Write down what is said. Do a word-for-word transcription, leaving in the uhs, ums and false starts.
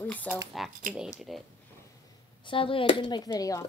Self-activated it. Sadly, I didn't make video.